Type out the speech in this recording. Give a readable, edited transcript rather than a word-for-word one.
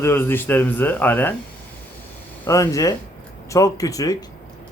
Dişlerimizi Aren. Önce çok küçük.